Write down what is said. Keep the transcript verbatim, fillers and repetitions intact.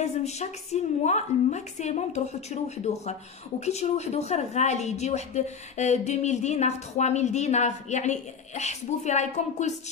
لازم chaque six mois ال maximum تروحوا تشرو واحد آخر، وكي تشرو واحد آخر غالي، يجي واحد ألفين دينار، ثلاثة آلاف دينار، يعني احسبوا في رأيكم كل.